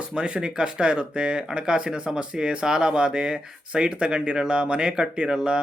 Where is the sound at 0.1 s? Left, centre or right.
Right.